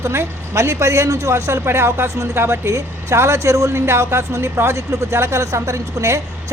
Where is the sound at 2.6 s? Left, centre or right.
Right.